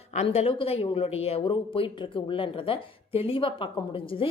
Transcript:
அந்த அளவுக்கு தான் இவங்களுடைய உறவு போயிட்டுருக்கு உள்ளன்றதை தெளிவாக பார்க்க முடிஞ்சுது.